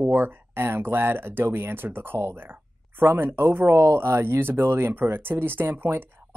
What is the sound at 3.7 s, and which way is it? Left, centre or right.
Speech, right.